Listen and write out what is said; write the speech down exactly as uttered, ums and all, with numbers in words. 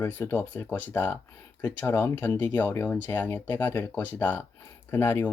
수도 없을 것이다. 그처럼 견디기 어려운 재앙의 때가 될 것이다. 그날이.